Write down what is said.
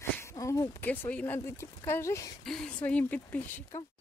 Губки свої надуті покажи своїм підписчикам.